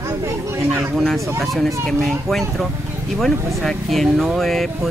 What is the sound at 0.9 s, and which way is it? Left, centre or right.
Speech, centre.